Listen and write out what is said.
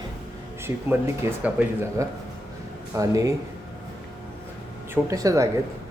शिपमधली केस कापायची जागा आणि छोट्याशा जागेत.